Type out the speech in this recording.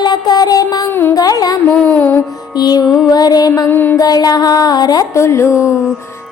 మంగళము ఇవ్వరే మంగళహారతులు.